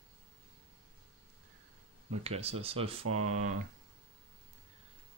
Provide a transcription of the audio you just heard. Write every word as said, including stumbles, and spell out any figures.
Okay, so, so far.